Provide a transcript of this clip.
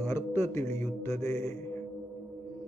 ಅರ್ಥ ತಿಳಿಯುತ್ತದೆ.